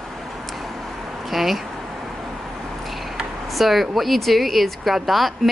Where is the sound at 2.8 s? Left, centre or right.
Centre.